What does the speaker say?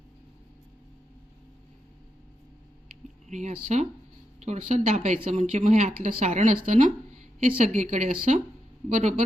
आणि असं थोडंसं दाबायचं, म्हणजे मग हे आतलं सारण असतं ना, हे सगळीकडे असं बरोबर.